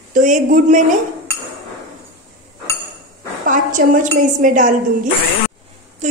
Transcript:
तो ये गुड़ मैंने 5 चम्मच मैं इसमें डाल दूंगी। तो